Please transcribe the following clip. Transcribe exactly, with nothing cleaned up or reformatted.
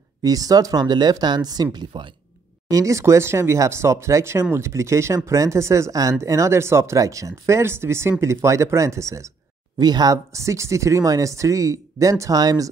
We start from the left and simplify. In this question we have subtraction, multiplication, parentheses and another subtraction. First we simplify the parentheses. We have sixty-three minus three, then times.